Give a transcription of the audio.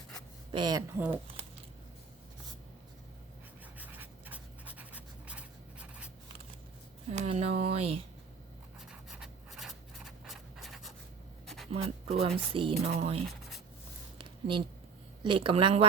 86 ฮานอย มัดรวมสี่นอย นี่เลขกำลังวัน